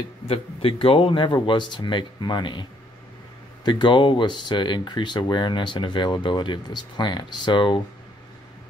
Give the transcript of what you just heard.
The goal never was to make money. The goal was to increase awareness and availability of this plant. So